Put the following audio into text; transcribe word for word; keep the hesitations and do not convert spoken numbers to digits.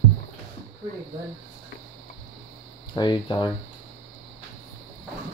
Pretty good. Are you done?